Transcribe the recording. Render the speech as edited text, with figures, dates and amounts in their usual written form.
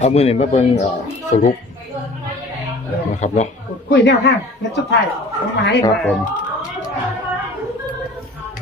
เอามือนี่มาเบิ่งสรุปนะครับเนาะ คุยแนวทางนัดสุดท้ายของมหาเฮง ครับผม